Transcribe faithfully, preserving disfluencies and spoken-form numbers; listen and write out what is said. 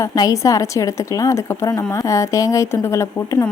நைஸாக அரைச்சி எடுத்துக்கலாம். அதுக்கப்புறம் நம்ம தேங்காய் துண்டுகளை போட்டு நம்ம.